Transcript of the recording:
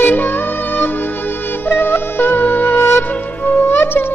นัก รับปากหัวใจ